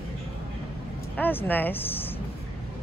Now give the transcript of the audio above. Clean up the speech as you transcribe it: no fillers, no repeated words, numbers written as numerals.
That's nice.